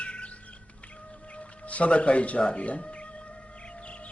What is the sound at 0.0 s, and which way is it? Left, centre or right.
Music, left.